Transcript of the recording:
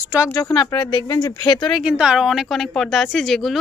Stock যখন আপনারা দেখবেন যে ভেতরে কিন্তু আরো অনেক অনেক পর্দা আছে যেগুলো।